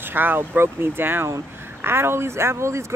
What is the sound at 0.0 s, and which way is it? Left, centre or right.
Speech, right.